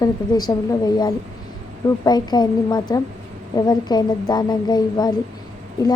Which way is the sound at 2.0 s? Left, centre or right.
Centre.